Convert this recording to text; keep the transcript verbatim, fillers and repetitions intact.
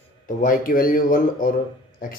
तो y की value one और x।